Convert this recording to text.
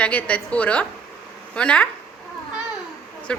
घेत आहेत पोरं, हो ना?